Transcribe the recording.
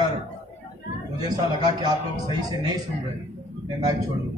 मुझे ऐसा लगा कि आप लोग सही से नहीं सुन रहे, मैं माइक छोड़ दूँ।